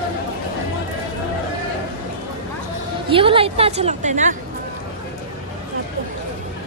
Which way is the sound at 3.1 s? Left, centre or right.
Centre.